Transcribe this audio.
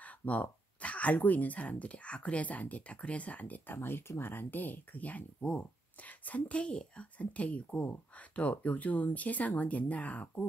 뭐 다 알고 있는 사람들이 아, 그래서 안 됐다, 그래서 안 됐다 막 이렇게 말하는데 그게 아니고 선택이에요. 선택이고 또 요즘 세상은 옛날하고.